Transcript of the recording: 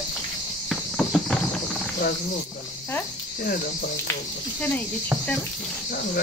Fazla oldu. He? Bir seneden fazla oldu. Bir seneyi geçti değil mi? Tam.